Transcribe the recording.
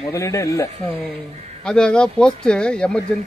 முதலீடே இல்லை. அது அதாவது போஸ்ட்டு எமர்ஜென்சி.